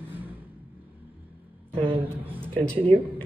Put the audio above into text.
And continue.